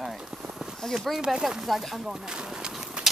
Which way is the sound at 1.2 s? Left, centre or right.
Centre.